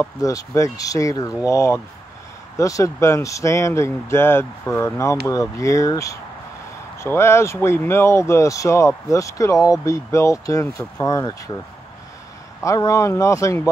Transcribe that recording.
This big cedar log. This had been standing dead for a number of years. So as we mill this up, this could all be built into furniture. I run nothing but